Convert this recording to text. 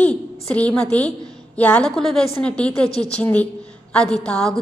శ్రీమతి యాలకులు వేసిన టీ తెచ్చిచ్చింది. అది తాగు.